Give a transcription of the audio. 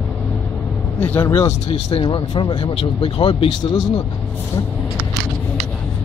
You don't realise until you're standing right in front of it how much of a big high beast it is, isn't it? Huh?